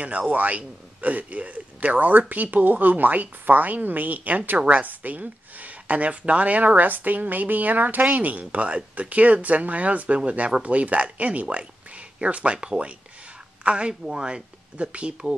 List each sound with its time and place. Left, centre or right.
0.3 s speech: right